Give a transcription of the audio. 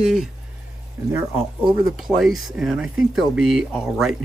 And they're all over the place, and I think they'll be all right.